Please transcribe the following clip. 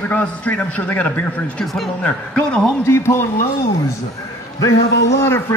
Across the street, I'm sure they got a beer fridge too. Put it on there. Go to Home Depot and Lowe's. They have a lot of